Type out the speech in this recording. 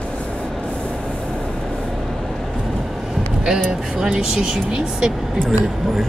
Pour aller chez Julie, c'est plutôt... Oui.